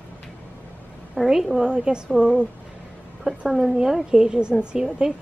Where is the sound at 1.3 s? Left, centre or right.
Centre.